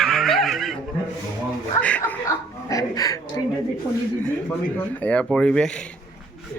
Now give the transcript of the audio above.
এয়া পৰিৱেশ।